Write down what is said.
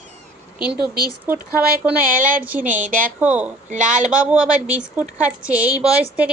কিন্তু বিস্কুট খাওয়ায় কোনো অ্যালার্জি নেই। দেখো লালবাবু আবার বিস্কুট খাচ্ছে, এই বয়স থেকে।